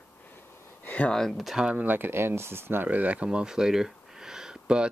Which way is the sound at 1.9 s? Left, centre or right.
Right.